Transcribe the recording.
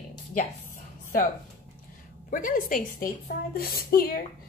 Yes, so we're gonna stay stateside this year.